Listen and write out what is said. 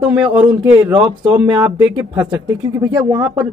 में और उनके रौब सौब में आप देख के फंस सकते हैं, क्योंकि भैया वहां पर।